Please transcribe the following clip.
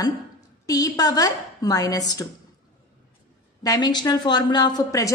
T power -2. Dimensional formula of pressure.